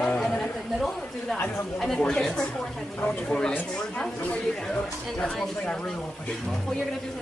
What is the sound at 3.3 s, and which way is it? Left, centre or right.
Speech, centre.